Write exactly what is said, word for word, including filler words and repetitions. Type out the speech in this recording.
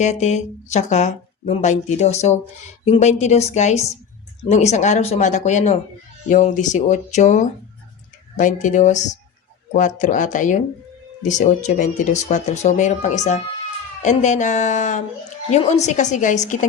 Tsaka yung twenty-two. So, yung twenty-two guys, nung isang araw sumada ko yan, no. Yung eighteen, twenty-two, four ata yun. eighteen, twenty-two, four. So, meron pang isa. And then, uh, yung eleven kasi guys, kita.